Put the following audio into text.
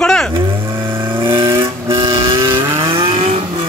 ಕೊಡು.